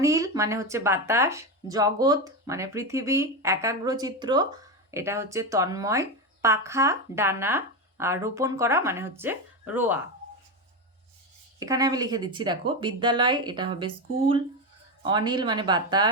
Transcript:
অনিল মানে হচ্ছে বাতাস, জগৎ মানে পৃথিবী, একাগ্রচিত্র এটা হচ্ছে তন্ময়, পাখা ডানা, আর রোপণ করা মানে হচ্ছে রোয়া। এখানে আমি লিখে দিচ্ছি দেখো, বিদ্যালয় এটা হবে স্কুল, অনিল মানে বাতাস।